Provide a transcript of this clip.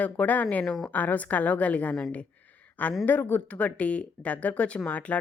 కూడా నేను ఆ రోజు కలవగలిగానండి. అందరూ గుర్తుపట్టి దగ్గరకొచ్చి.